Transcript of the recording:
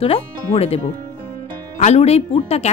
ভরে দেব। আলুর এই পুরটা।